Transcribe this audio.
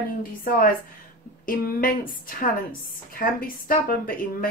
Desires, immense talents, can be stubborn, but immense.